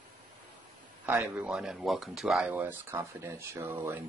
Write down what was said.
Hi everyone, and welcome to iOS Confidential. In